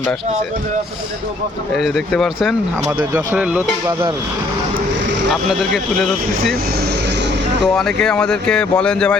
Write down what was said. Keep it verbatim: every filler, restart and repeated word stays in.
আসতেছে। এই যে দেখতে পাচ্ছেন আমাদের যশোরের লতি বাজার আপনাদেরকে তুলে ধরতেছি। তো অনেকে আমাদেরকে বলেন যে ভাই।